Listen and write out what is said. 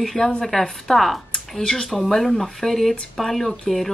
2017. Ίσως στο μέλλον να φέρει έτσι πάλι ο καιρός.